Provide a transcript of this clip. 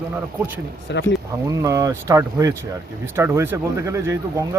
ওনারা করছেনই। স্যার, আপনি ভাঙন স্টার্ট হয়েছে আর কি, স্টার্ট হয়েছে বলতে গেলে যেহেতু গঙ্গা।